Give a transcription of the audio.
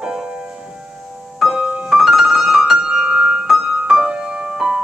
(no speech)